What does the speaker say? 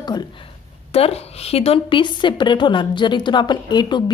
तर ही दोन piece separate होणार. जर इथून आपण ए टू बी.